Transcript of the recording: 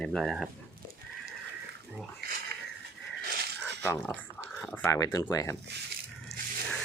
รียบร้อยแล้วครับ กล่องเอาฝากไว้ต้นกล้วยครับ